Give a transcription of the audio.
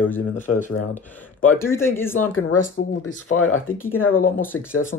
him in the first round. But I do think Islam can wrestle this fight. I think he can have a lot more success on